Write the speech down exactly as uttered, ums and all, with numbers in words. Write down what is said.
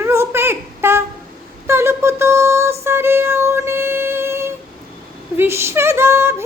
పెట్ట తలుపుతో సరి అవునే విశ్వదాభి.